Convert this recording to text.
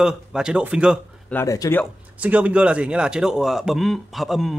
Và chế độ finger là để chơi điệu. Singer finger là gì? Nghĩa là chế độ bấm hợp âm.